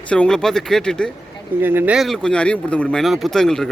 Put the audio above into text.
சரி, உங்களை பார்த்து கேட்டுட்டு நீங்கள் எங்கள் நேயர்களுக்கு கொஞ்சம் அறிமுகப்படுத்த முடியுமா? என்னென்ன புத்தகங்கள் இருக்குது?